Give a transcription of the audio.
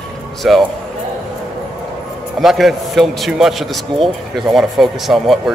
So I'm not going to film too much of the school because I want to focus on what we're